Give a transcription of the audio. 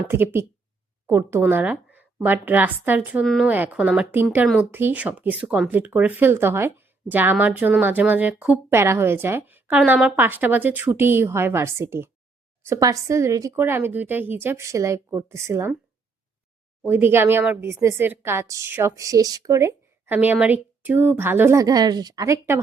থেকে পিক করতো ওনারা। বাট রাস্তার জন্য এখন আমার 3টার মধ্যেই সব কিছু কমপ্লিট করে ফেলতে হয়, যা আমার জন্য মাঝে মাঝে খুব প্যারা হয়ে যায়, কারণ আমার 5টা বাজে ছুটিই হয় varsity. So parcel ready করে আমি দুইটা হিজাব সেলাই করতেছিলাম। ওইদিকে আমি আমার বিজনেসের কাজ সব শেষ করে আমি আমার একটু ভালো লাগার আরেকটা।